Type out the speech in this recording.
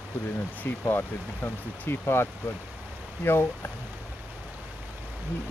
Put it in a teapot, it becomes a teapot, but you know,